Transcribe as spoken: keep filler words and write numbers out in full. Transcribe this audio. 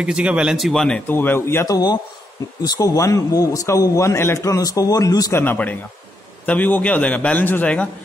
किसी का valency one है तो वो या तो वो उसको वन वो उसका वो वन इलेक्ट्रॉन उसको वो लूज करना पड़ेगा, तभी वो क्या हो जाएगा, बैलेंस हो जाएगा।